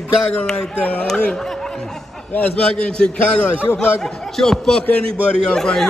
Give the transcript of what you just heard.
Chicago right there, homie. That's fucking Chicago. She'll fuck anybody up right here.